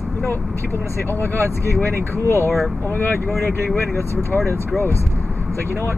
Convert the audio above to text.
You know, people are gonna say, oh my god, it's a gay wedding, cool, or oh my god, you're going to a gay wedding, that's retarded, that's gross. It's like, you know what?